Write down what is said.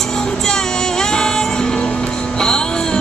Day.